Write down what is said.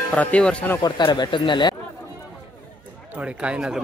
ಪ್ರತಿ ವರ್ಷನೂ ಕೊಡ್ತಾರೆ ಬೆಟ್ಟದ ಮೇಲೆ. ನೋಡಿ ಕಾಯಿನಾದ್ರ.